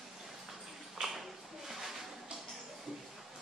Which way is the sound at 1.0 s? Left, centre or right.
Centre.